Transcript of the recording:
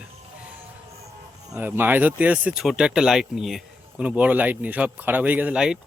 মাছ ধরতে এসেছে ছোট একটা লাইট নিয়ে, কোনো বড় লাইট নিয়ে, সব খারাপ হয়ে গেছে লাইট।